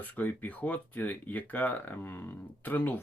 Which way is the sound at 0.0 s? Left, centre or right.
Left.